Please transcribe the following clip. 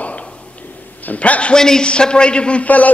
And perhaps when he's separated from fellow